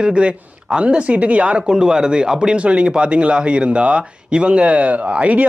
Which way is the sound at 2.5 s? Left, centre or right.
Right.